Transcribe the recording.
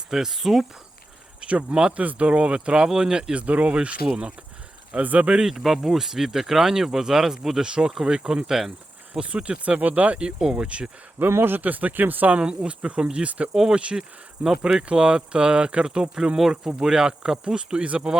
Суп, щоб мати здорове травлення і здоровий шлунок. Заберіть бабусь від екранів, бо зараз буде шоковий контент. По суті, це вода і овочі. Ви можете з таким самим успіхом їсти овочі, наприклад, картоплю, моркву, буряк, капусту і запивати.